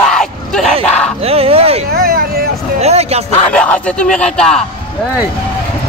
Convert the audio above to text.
আমি কইছি তুমি কেটা? এই।